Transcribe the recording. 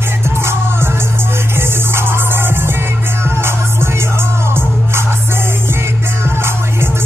Hit the corner, hit the corner. I said get down low and swing your arm. I said get down low and hit the.